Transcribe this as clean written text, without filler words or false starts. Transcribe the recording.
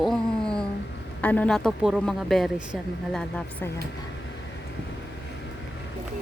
Buong ano na to, puro mga berries yan, mga lalabs. Ayan.